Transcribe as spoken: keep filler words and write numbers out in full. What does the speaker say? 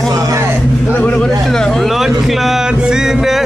What, what, what is that? Blood clots in there.